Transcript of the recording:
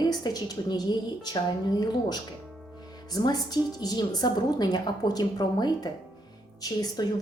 Вистачить однієї чайної ложки. Змастіть їм забруднення, а потім промийте чистою.